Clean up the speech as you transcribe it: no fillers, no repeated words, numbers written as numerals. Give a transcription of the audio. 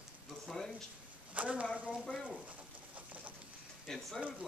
the things, they're not going to build them. And Food